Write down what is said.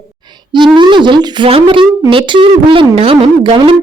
இந்நிலையில் ராமரின் நெற்றியில் உள்ள நாமம் கவனம்